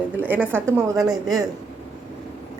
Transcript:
இதில், ஏன்னா சத்து மாவு தானே இது.